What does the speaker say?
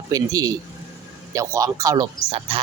เป็นที่เจ้าของเคารพศรัทธา